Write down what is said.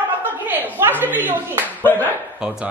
My fucking head. Watch the video again. Play back. Whole time.